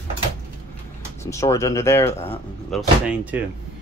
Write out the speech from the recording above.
Some storage under there, a little stain too.